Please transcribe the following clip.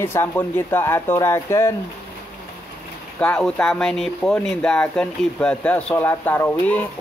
Sampun kita aturaken kautamanipun nindakaken ibadah salat tarawih.